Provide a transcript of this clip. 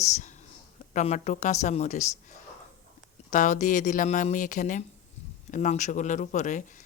Tomato, কাঁচামরিচ তাও দিয়ে দিলাম আমি এখানে মাংসগুলোর উপরে।